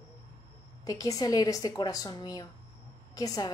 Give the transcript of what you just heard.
¿De qué se alegra este corazón mío? ¿Qué sabrá?